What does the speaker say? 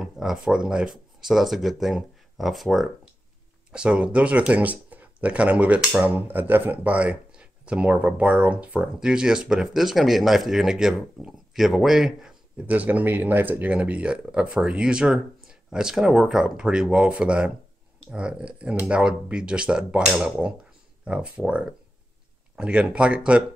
for the knife. So that's a good thing for it. So those are things that kind of move it from a definite buy to more of a borrow for enthusiasts. But if this is going to be a knife that you're going to give away, if there's going to be a knife that you're going to be for a user, it's going to work out pretty well for that. And then that would be just that buy level for it. And again, pocket clip.